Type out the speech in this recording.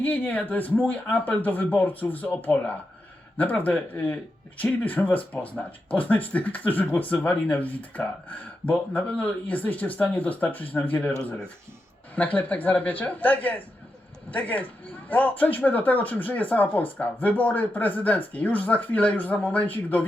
Nie, nie, to jest mój apel do wyborców z Opola. Naprawdę, chcielibyśmy was poznać. Poznać tych, którzy głosowali na Witka, bo na pewno jesteście w stanie dostarczyć nam wiele rozrywki. Na chleb tak zarabiacie? Tak jest. Tak jest. No. Przejdźmy do tego, czym żyje cała Polska. Wybory prezydenckie. Już za chwilę, już za momencik.